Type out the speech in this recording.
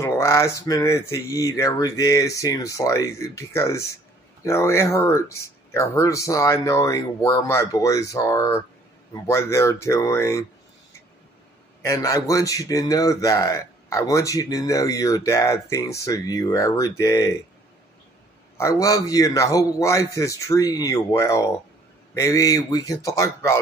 The last minute to eat every day, it seems like, because, you know, it hurts. It hurts not knowing where my boys are and what they're doing. And I want you to know that. I want you to know your dad thinks of you every day. I love you and I hope life is treating you well. Maybe we can talk about